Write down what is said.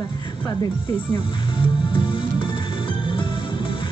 Под эту песню.